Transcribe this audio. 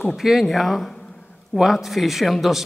Odkupienia łatwiej się do.